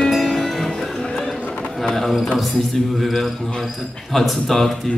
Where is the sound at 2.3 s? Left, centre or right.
Centre.